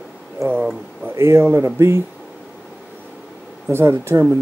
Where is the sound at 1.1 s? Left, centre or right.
Right.